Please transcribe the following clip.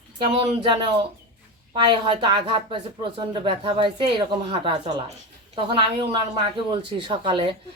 কেমন যেন পায়ে হয়তো আঘাত পাইছে, প্রচণ্ড ব্যথা পাইছে, এরকম হাঁটা চলা। তখন আমি ওনার মাকে বলছি সকালে।